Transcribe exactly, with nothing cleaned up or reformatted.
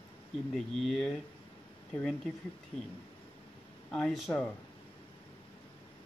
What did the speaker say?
In the year twenty fifteen, I saw.